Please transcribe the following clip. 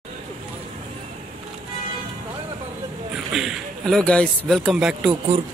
Hello guys, welcome back to Coorg.